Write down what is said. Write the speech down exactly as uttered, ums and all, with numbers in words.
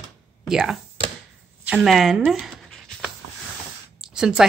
Yeah. And then since I